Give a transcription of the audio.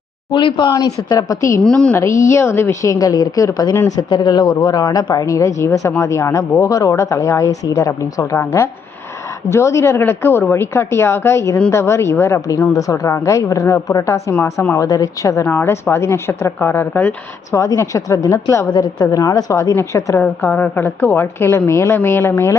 புலிப்பாணி சித்தரை பற்றி இன்னும் நிறைய வந்து விஷயங்கள் இருக்குது. ஒரு 11 சித்தர்களில் ஒருவரான பழனியில் ஜீவசமாதியான போகரோட தலையாய சீடர் அப்படின்னு சொல்கிறாங்க. ஜோதிடர்களுக்கு ஒரு வழிகாட்டியாக இருந்தவர் இவர் அப்படின்னு வந்து சொல்கிறாங்க. இவர் புரட்டாசி மாதம் அவதரித்ததுனால சுவாதி நட்சத்திரக்காரர்கள், சுவாதி நட்சத்திர தினத்தில் அவதரித்ததுனால சுவாதி நட்சத்திரக்காரர்களுக்கு வாழ்க்கையில் மேலே மேலே மேலே.